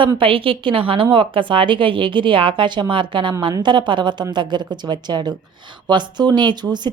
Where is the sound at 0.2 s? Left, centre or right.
Right.